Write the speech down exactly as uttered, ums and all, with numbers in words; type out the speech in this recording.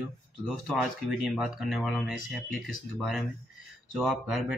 तो दोस्तों आज की वीडियो में बात करने वाला हूँ मैं ऐसे एप्लीकेशन के बारे में जो आप घर बैठे।